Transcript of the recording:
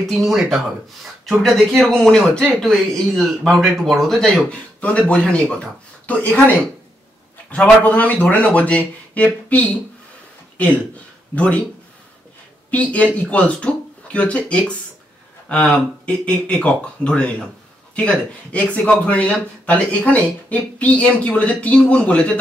3 গুণ এটা হবে। ছবিটা দেখে এরকম মনে হচ্ছে, একটু এই বাহুটা একটু বড় হতো, যাই হোক তোমাদের বোঝা নিয়ে কথা। তো এখানে সবার প্রথমে আমি ধরে নেবো যে PL ধরি, PL equals to কি হচ্ছে এক্স একক ধরে নিলাম, ঠিক আছে, এক্স একক ধরে নিলাম। তাহলে এখানে এই PM কি বলেছে, 3 গুণ বলেছে।